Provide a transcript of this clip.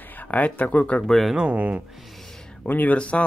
А это такой, как бы, ну, универсал.